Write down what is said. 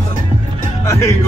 I ain't.